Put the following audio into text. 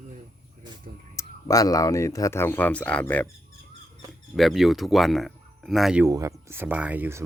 บ้านเรานี่ถ้าทำความสะอาดแบบอยู่ทุกวันอ่ะน่าอยู่ครับ สบายอยู่ส